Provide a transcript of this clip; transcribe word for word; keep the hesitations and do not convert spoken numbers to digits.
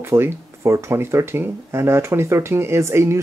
Hopefully for twenty thirteen. And uh, twenty thirteen is a new